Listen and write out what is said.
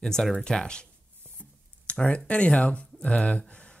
inside of your cache. All right, anyhow,